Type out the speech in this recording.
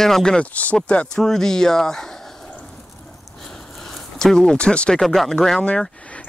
And I'm going to slip that through the little tent stake I've got in the ground there.